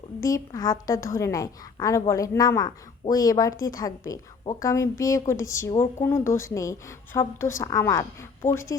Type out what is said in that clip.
দীপ হাতটা ধরে নেয় আর বলে, না মা, ও এ বাড়িতেই থাকবে, ওকে আমি বিয়ে করেছি, ওর কোনো দোষ নেই, সব দোষ আমার। পরিস্থিতি।